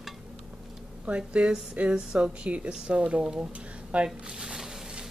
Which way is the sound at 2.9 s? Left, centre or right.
Right.